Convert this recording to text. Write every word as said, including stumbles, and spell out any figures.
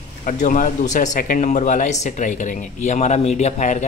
और जो हमारा दूसरा सेकंड नंबर वाला है इससे ट्राई करेंगे। ये हमारा मीडिया फायर का।